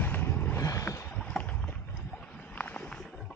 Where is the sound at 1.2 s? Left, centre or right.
Centre.